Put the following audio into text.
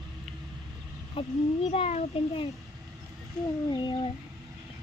Arriba, open that.